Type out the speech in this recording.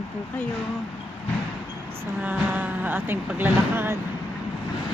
Po kayo sa ating paglalakad.